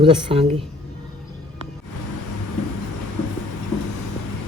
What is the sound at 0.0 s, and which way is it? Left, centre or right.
Speech, centre.